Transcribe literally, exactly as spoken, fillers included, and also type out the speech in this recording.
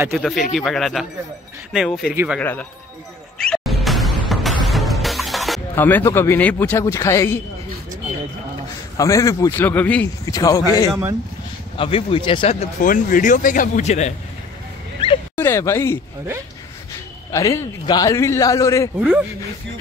तू तो फिरकी पकड़ा था। नहीं, वो फिरकी पकड़ा था। हमें तो कभी नहीं पूछा कुछ खाएगी। हमें भी पूछ लो कभी कुछ खाओगे। मन अभी पूछ, ऐसा फोन वीडियो पे क्या पूछ रहा है रहे भाई? अरे अरे गाल भी लाल हो रहे। अरे।